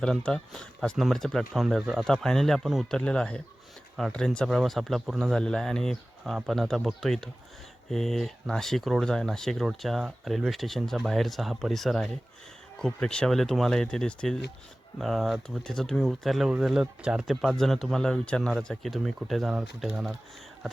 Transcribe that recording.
साधारणतः 5 नंबरच्या प्लॅटफॉर्मला येतो. आता फायनली आपण उतरलेलो आहे. ट्रेनचा प्रवास आपला पूर्ण झालेला आहे आणि आपण आता बघतो इथं हे नाशिक रोडचा आहे. नाशिक रोडच्या रेल्वे स्टेशनच्या बाहेरचा हा परिसर आहे. खूप रिक्षावाले तुम्हाला येथे दिसतील. तिथं तुम्ही उतरल्या उतरल्या 4 ते 5 जणं तुम्हाला विचारणारच आहे की तुम्ही कुठे जाणार, कुठे जाणार. आता.